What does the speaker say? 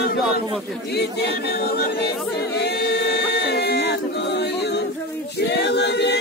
Дякувати. И теми вселенную.